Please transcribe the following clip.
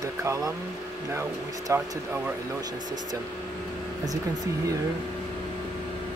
The column. Now we started our elution system. As you can see here,